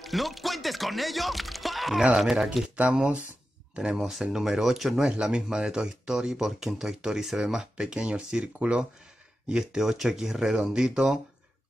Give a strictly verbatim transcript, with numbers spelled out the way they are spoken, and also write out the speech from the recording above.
¡No cuentes con ello! Y nada, mira, aquí estamos. Tenemos el número ocho, no es la misma de Toy Story, porque en Toy Story se ve más pequeño el círculo y este ocho aquí es redondito.